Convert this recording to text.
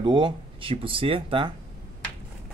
Tipo C, tá?